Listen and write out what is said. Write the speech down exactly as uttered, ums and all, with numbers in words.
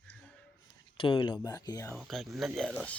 જોઈ લો, બાકી આવો કંઈક નજારો છે.